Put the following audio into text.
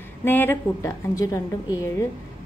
നേരെ കൂട്ടുക. 5 2 7.